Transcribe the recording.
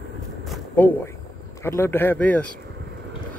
Boy, I'd love to have this.